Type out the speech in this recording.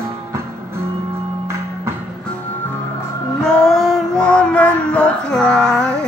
No woman, no cry.